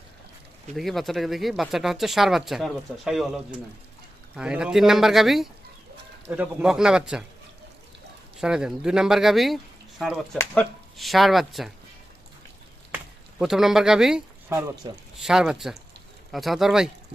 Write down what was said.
দেখি বাচ্চাটাকে দেখি। বাচ্চাটা হচ্ছে ষাঁড় বাচ্চা। ষাঁড় বাচ্চা, শাহিওয়াল অরিজিনাল। হ্যাঁ, এটা 3 নাম্বার গাভী। এটা বকনা বাচ্চা। সরে দেন। 2 নাম্বার গাভী। ষাঁড় বাচ্চা। ষাঁড় বাচ্চা। প্রথম নাম্বার গাভী। ষাঁড় বাচ্চা। ষাঁড় বাচ্চা। আচ্ছা আতর ভাই।